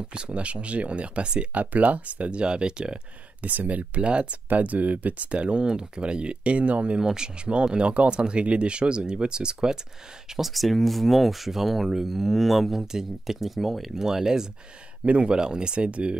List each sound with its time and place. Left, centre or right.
0.1 s speech: right
1.5 s speech: right
3.4 s speech: right
4.5 s speech: right
5.3 s speech: right
7.0 s speech: centre
10.3 s speech: centre
15.0 s speech: right